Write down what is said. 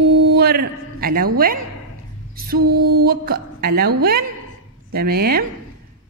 ألون، سوق ألون، تمام.